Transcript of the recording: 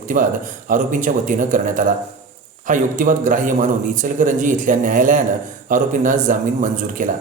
युक्तिवाद आरोपींच्या वतीनं करण्यात आला. हा युक्तिवाद ग्राह्य मानून इचलकरंजी इथल्या न्यायालयानं आरोपींना जामीन मंजूर केला.